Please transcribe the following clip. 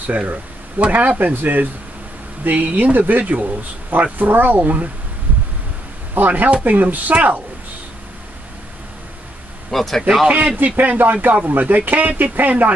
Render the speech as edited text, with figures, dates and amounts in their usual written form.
Etc. What happens is the individuals are thrown on helping themselves. Well, technology. They can't depend on government. They can't depend on